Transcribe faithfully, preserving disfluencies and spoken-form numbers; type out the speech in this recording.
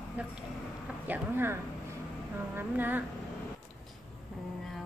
Rất hấp dẫn ha, ngon lắm đó. Mình.